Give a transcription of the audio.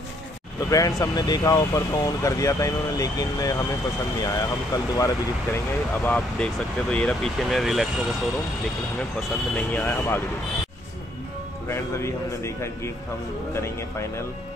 तो फ्रेंड्स हमने देखा ऑफर तो ऑन कर दिया था इन्होंने, लेकिन हमें पसंद नहीं आया। हम कल दोबारा विजिट करेंगे। अब आप देख सकते हो तो ये रहा पीछे मेरा रिलैक्सो का शोरूम, लेकिन हमें पसंद नहीं आया। अब आगे देखते। फ्रेंड्स अभी हमने देखा गिफ्ट हम करेंगे फाइनल।